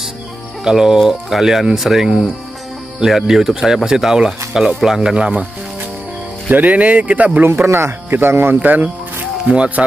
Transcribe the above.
Kalau kalian sering lihat di YouTube saya pasti tahu lah kalau pelanggan lama. Jadi ini kita belum pernah kita ngonten muat.